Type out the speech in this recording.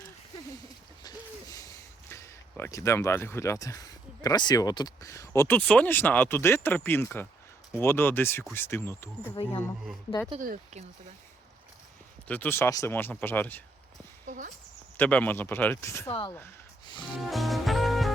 Так, ідемо далі гуляти. Красиво. Отут сонячно, а туди тропінка уводила десь в якусь темноту. Диви яму. Дай я туди вкину тебе. Тут шашли можна пожарити. Кого? Тебе можна пожарити тут. Сало.